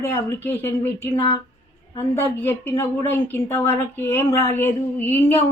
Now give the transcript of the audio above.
Application పెట్టినా అందరికి చెప్పినా కూడా ఇంక ఇంతవరకు ఏం రాలేదు. ఈయనే.